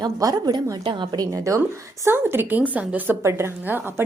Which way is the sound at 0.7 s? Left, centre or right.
Right.